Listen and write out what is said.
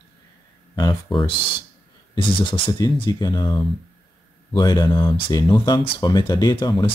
And of course, this is just a settings. You can go ahead and say no thanks for metadata. I'm going to